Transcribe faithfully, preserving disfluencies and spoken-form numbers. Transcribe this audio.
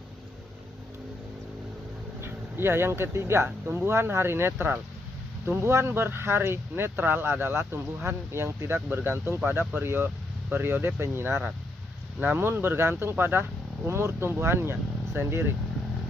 Ya, yang ketiga, tumbuhan hari netral. Tumbuhan berhari netral adalah tumbuhan yang tidak bergantung pada periode, periode penyinaran, namun bergantung pada umur tumbuhannya sendiri.